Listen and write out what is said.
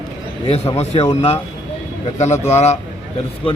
ఏ సమస్య ఉన్నా పెద్దల ద్వారా తెలుసుకొని.